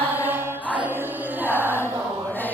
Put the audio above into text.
ಅಲ್ಲ.